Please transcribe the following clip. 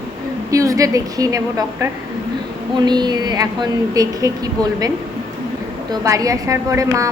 Tuesday দেখিয়ে নেব doctor, উনি এখন দেখে কি বলবেন। তো বাড়ি আসার পরে মা